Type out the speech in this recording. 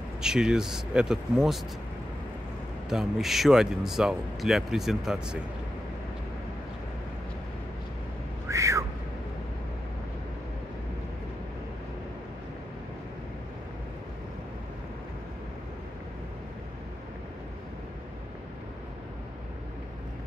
Через этот мост там еще один зал для презентаций.